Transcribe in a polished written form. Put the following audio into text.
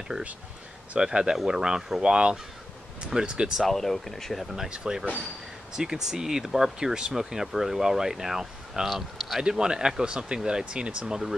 So I've had that wood around for a while, but it's good solid oak and it should have a nice flavor. So you can see the BBQer is smoking up really well right now. I did want to echo something that I'd seen in some other